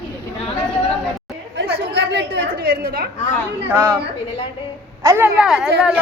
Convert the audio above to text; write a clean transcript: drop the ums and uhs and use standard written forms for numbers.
ഷുഗറിലിട്ട് വെച്ചിട്ട് വരുന്നതാ. അല്ല അല്ല അല്ല.